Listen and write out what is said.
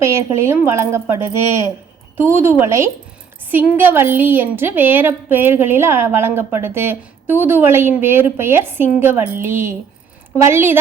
பெயர்களிலும் வழங்கப்படுது. தூதுவளை சிங்கவல்லி என்று வேறு பெயர்களில் வழங்கப்படுது. தூதுவளையின் வேறு பெயர் சிங்கவல்லி. வள்ளி.